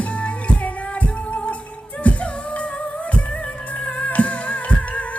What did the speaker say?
ไม่น่าดูจู่ๆเดินมา